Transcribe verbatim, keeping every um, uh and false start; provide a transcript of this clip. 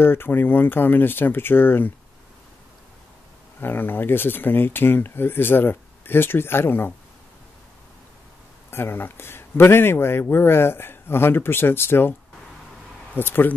twenty-one communist temperature, and I don't know, I guess it's been eighteen. Is that a history? I don't know. I don't know. But anyway, we're at a hundred percent still. Let's put it